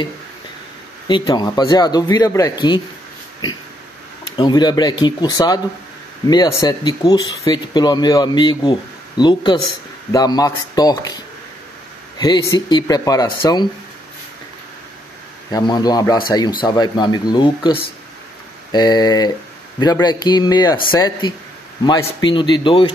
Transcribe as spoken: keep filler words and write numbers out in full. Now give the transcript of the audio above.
Então, rapaziada, o virabrequim é um virabrequim cursado, sessenta e sete de curso, feito pelo meu amigo Lucas da Max Torque Race e Preparação. Já mando um abraço aí, um salve aí pro meu amigo Lucas. É, virabrequim sessenta e sete, mais pino de dois.